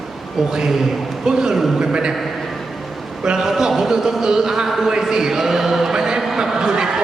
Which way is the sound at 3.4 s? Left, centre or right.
Centre.